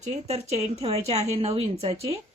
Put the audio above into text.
तर चेन ठेवायची आहे 9 इंचाची.